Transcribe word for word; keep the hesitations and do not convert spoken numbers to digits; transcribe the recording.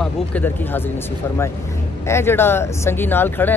महबूब के दर की हाज़िरी नसीब फरमाए। ए जड़ा संगी नाल खड़ा।